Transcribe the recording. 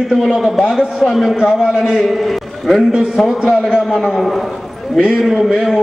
జీవితంలో ఒక భాగస్వామ్యం కావాలని 2 సంవత్సరాలుగా మనం మీరు మేము.